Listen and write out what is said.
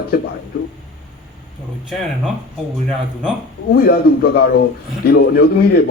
ဖြစ်ပါတယ်သူ တော်တော်ကြမ်းတယ်နော်ဟုတ်ဝီရသူနော် ဦးဝီရသူအတွက်ကတော့ဒီလိုအမျိုးသမီးတွေ။